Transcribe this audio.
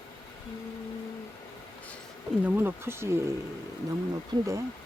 너무 높은데.